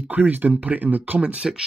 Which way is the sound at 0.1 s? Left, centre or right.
Right.